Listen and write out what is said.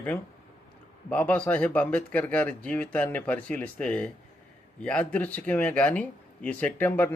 బాబాసాహెబ్ అంబేద్కర్ గారి జీవితాన్ని పరిశీలిస్తే యాదృచ్ఛికమే కానీ ఈ సెప్టెంబర్.